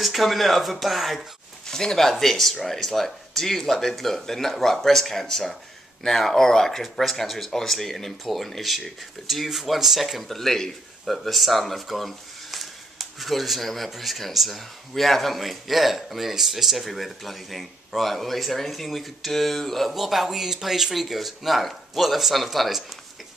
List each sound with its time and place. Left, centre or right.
0.0 s speech: centre
1.7 s speech: centre